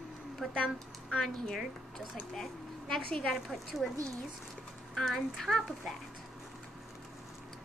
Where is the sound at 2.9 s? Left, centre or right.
Centre.